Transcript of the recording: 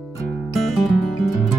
(no speech)